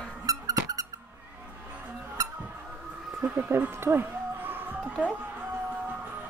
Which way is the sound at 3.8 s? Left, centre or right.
Right.